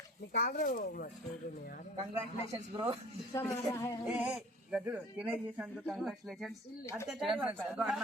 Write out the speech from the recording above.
निकाल रहे हो मत यार। Congratulations bro. ఏ గడ్డు తినేసేసినందుకు కంగ్రాచులేషన్స్. అంతే.